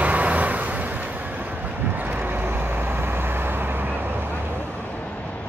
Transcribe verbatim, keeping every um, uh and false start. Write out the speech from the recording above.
(no speech)